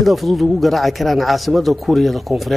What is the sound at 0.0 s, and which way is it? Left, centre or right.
A man's voice, centre.